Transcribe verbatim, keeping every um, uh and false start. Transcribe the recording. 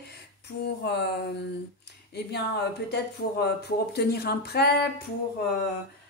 pour, euh, eh bien, peut-être pour, pour obtenir un prêt, pour, euh,